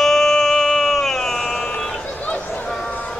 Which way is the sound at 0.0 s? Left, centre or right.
Centre.